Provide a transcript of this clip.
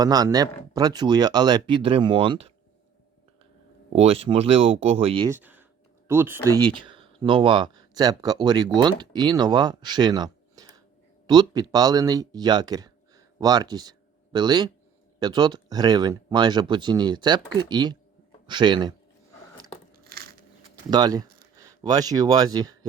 Вона не працює, але під ремонт. Ось, можливо, у кого є. Тут стоїть нова цепка Орігонт і нова шина. Тут підпалений якір. Вартість пили 500 гривень. Майже по ціні цепки і шини. Далі. Вашій увазі.